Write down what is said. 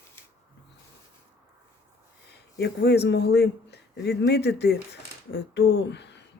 Як ви змогли відмітити, то